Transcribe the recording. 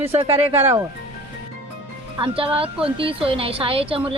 सहकार्य करावं. आमच्या गावात कोणतीही सोय नाही. शाळेच्या मुलांना.